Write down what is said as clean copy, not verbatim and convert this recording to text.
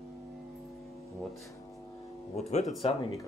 Вот в этот самый микрофон.